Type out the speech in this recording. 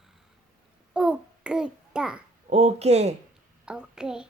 Okita. Okay. Okay.